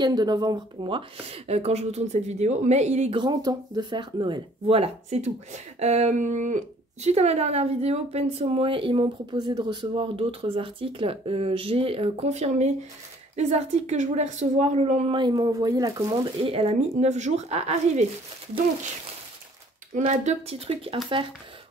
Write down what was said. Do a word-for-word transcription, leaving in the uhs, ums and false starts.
De novembre pour moi, euh, quand je vous tourne cette vidéo, mais il est grand temps de faire Noël. Voilà, c'est tout. Euh, suite à ma dernière vidéo, Pencomway, ils m'ont proposé de recevoir d'autres articles. Euh, j'ai euh, confirmé les articles que je voulais recevoir. Le lendemain, ils m'ont envoyé la commande et elle a mis neuf jours à arriver. Donc, on a deux petits trucs à faire.